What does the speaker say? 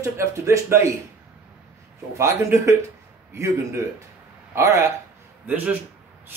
Up to this day. So if I can do it, you can do it. All right, this is